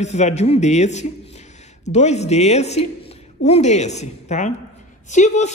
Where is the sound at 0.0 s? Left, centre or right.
Left.